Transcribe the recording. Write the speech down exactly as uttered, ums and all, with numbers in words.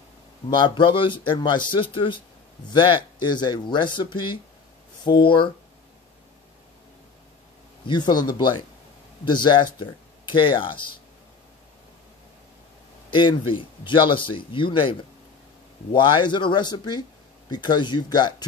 My brothers and my sisters, that is a recipe for you fill in the blank. Disaster, chaos, envy, jealousy, you name it. Why is it a recipe? Because you've got two.